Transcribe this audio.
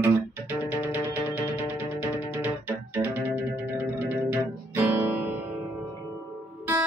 (no speech)